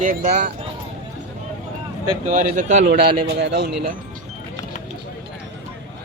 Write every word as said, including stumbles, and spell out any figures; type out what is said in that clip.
एकदा टक्केवारीचं कालवड आले बघा दावणीला.